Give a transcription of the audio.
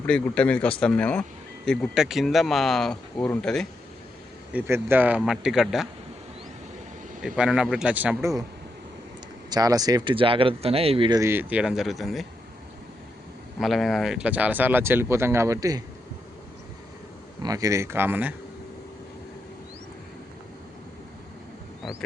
ఇప్పుడు ఈ గుట్ట మీదకి వస్తాం మేము. ఈ గుట్ట కింద మా ఊరు ఉంటుంది. ఇది పెద్ద మట్టి గడ్డ. ఈ పని ఉన్నప్పుడు ఇట్లా వచ్చినప్పుడు చాలా సేఫ్టీ జాగ్రత్తతోనే ఈ వీడియో తీయడం జరుగుతుంది. మళ్ళీ మేము ఇట్లా చాలాసార్లు వచ్చి వెళ్ళిపోతాం కాబట్టి మాకు ఇది కామనే. ఓకే.